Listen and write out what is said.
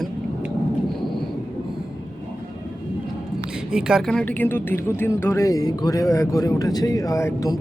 এই কারখানাটি কিন্তু দীর্ঘদিন ধরে গড়ে উঠেছে একদম।